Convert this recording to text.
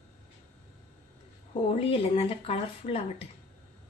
ഹോളിയല്ലേ, നല്ല കളർഫുൾ ആവട്ടെ.